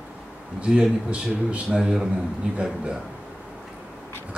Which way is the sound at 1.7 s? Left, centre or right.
Centre.